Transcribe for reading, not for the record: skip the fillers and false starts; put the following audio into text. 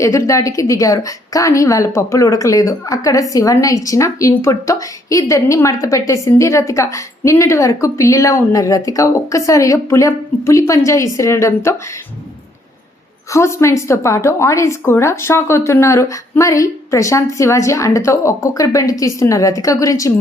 ఎదురుదాడికి దిగారు. కానీ వాళ్ళ పప్పులు ఉడకలేదు. అక్కడ శివన్న ఇచ్చిన ఇన్పుట్తో ఇద్దరిని మడత పెట్టేసింది రతిక. నిన్నటి వరకు పిల్లిలా ఉన్న రతిక ఒక్కసారిగా పులి పంజా విసిరడంతో హౌస్ మేట్స్తో పాటు ఆడియన్స్ కూడా షాక్ అవుతున్నారు. మరి ప్రశాంత్, శివాజీ అండతో ఒక్కొక్కరి బెండు తీస్తున్న రతిక గురించి.